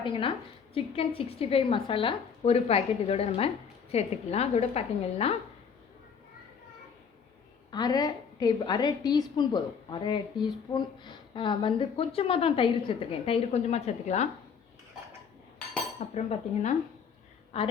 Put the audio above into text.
பார்த்திங்கன்னா சிக்கன் 65 மசாலா ஒரு பாக்கெட் இதோட நம்ம சேர்த்துக்கலாம். அதோட பார்த்திங்கன்னா அரை டீஸ்பூன் போதும். அரை டீஸ்பூன் வந்து கொஞ்சமாக தான் தயிர் சேர்த்துருக்கேன். தயிர் கொஞ்சமாக சேர்த்துக்கலாம். அப்புறம் பார்த்திங்கன்னா அரை